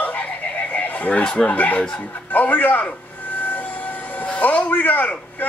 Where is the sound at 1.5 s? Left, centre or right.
Left.